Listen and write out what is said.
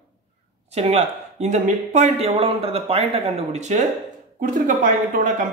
சரிங்களா? இந்த mid point எவ்வளோன்றத பாயிண்ட்டை கண்டுபிடிச்சு கொடுத்துருக்க பாயிண்ட்டோட.